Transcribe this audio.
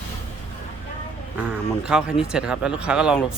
หมุนเข้าแค่นี้เสร็จครับ แล้วลูกค้าก็ลองดู